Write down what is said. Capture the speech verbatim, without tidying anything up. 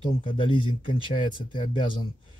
Когда лизинг кончается, ты обязан.